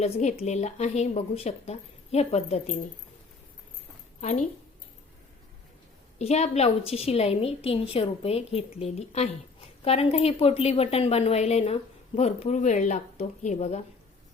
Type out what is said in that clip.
घेतलेला आहे, बघू शकता ह्या पद्धतीने. आणि ह्या ब्लाऊजची शिलाई मी 300 रुपये घेतलेली आहे, कारण का हे पोटली बटन बनवायला ना भरपूर वेळ लागतो. हे बघा.